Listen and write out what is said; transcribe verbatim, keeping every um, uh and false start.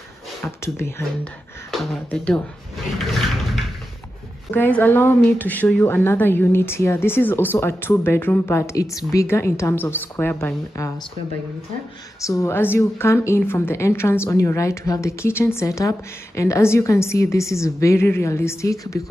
up to behind uh, the door. Guys, allow me to show you another unit here. This is also a two bedroom, but it's bigger in terms of square by uh, square by meter. So as you come in from the entrance on your right, we have the kitchen setup, and as you can see, this is very realistic because